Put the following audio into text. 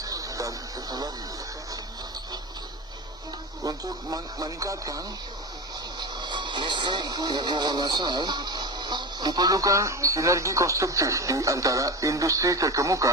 Dan teknologi. Untuk meningkatkan industri nasional, diperlukan sinergi konstruktif di antara industri terkemuka.